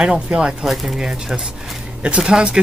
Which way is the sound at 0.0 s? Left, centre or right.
Centre.